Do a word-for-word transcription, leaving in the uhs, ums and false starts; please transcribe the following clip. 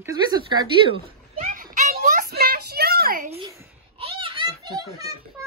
Because we subscribe to you. Yeah, and we'll smash yours.